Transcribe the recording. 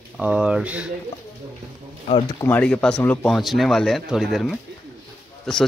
और अर्धकुमारी के पास हम लोग पहुंचने वाले हैं थोड़ी देर में। तो।